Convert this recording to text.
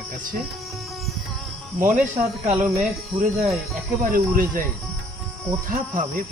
কাছে। মনে সাধ কালো মেঘ ফুরে যায়, একেবারে উড়ে যায়, কোথা পাবে।